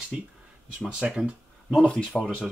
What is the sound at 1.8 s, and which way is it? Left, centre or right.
Speech, centre.